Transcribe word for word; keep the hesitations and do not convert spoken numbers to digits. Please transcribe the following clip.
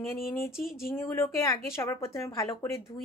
নিয়ে নিয়েছি। ঝিঙেগুলোকে আগে সবার প্রথমে ভালো করে ধুয়ে।